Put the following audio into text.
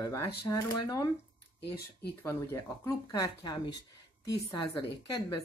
Vásárolnom, és itt van ugye a klubkártyám is, 10% kedvez.